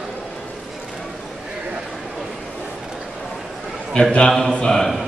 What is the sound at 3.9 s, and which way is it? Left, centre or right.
A man's voice, centre.